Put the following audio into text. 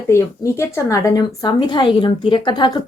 മികച്ച നടനും സംവിധായകനും തിരക്കഥാകൃത്തും.